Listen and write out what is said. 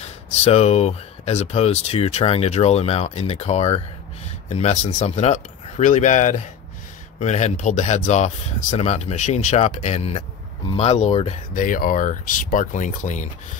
So as opposed to trying to drill them out in the car and messing something up really bad, we went ahead and pulled the heads off, sent them out to machine shop, and my lord, they are sparkling clean.